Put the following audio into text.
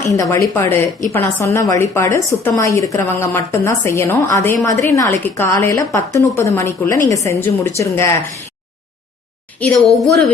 இந்த வழிபாடு. இப்ப நான் சொன்ன வழிபாடு சுத்தமா இருக்கிறவங்க மட்டும்தான் செய்யணும். அதே மாதிரி நாளைக்கு காலையில 10:30 மணிக்குள்ள நீங்க செஞ்சு முடிச்சிருங்க. இத ஒவ்வொரு